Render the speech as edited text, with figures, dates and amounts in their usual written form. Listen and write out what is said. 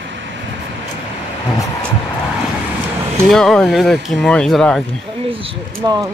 Joj, ljudeki moji dragi. Misliš, malo.